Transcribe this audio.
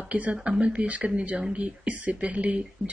आपके साथ अमल पेश करने जाऊंगी। इससे पहले।